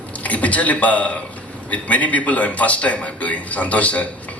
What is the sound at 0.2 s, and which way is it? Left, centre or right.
A man's voice, left.